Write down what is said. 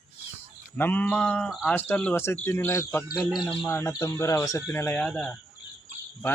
ನಮ್ಮ ಹಾಸ್ಟೆಲ್ ವಸತಿ ನಿಲಯದ ಪಕ್ಕದಲ್ಲಿ ನಮ್ಮ ಅಣ್ಣ ತಮ್ಮರ ವಸತಿ ನಿಲಯ ಆದ.